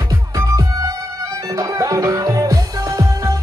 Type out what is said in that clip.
Vamos a beber.